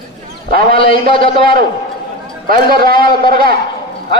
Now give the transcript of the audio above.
రావాలి. ఐదో జత వారు బయలుదేరి రావాలి త్వరగా.